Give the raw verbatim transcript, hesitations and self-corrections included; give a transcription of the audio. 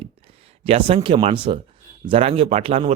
जे असंख्य माणसं जरांगे पाटलांवर.